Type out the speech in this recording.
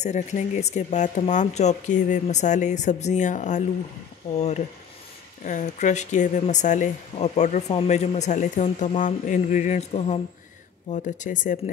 से रख लेंगे। इसके बाद तमाम चॉप किए हुए मसाले, सब्ज़ियाँ, आलू और क्रश किए हुए मसाले और पाउडर फॉर्म में जो मसाले थे उन तमाम इंग्रेडिएंट्स को हम बहुत अच्छे से अपने।